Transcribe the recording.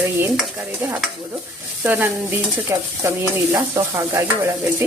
ಏನು ತರಕಾರಿ ಇದೆ ಹಾಕ್ಬೋದು. ಸೊ ನನ್ನ ಬೀನ್ಸು, ಕ್ಯಾಪ್ಸಿಕಮ್ ಏನಿಲ್ಲ. ಸೊ ಹಾಗಾಗಿ ಉಳ್ಳಾಗಡ್ಡಿ.